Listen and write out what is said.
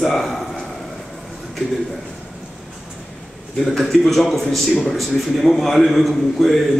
Anche del cattivo gioco offensivo, perché se difendiamo male noi comunque.